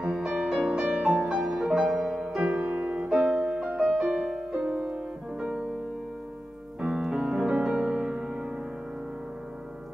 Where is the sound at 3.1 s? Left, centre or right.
Centre.